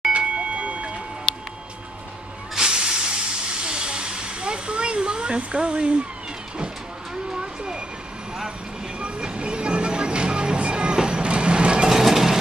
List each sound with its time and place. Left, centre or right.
0.1 s train: right
2.6 s hiss: right
7.3 s vehicle: right
9.0 s music: right
10.6 s vehicle: right
11.9 s vehicle: centre